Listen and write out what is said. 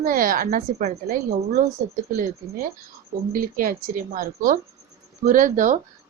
அன்னாசி பழத்தில் எவ்வளோ சத்துக்கள் இருக்குன்னு உங்களுக்கே ஆச்சரியமாக இருக்கும். புரதம்.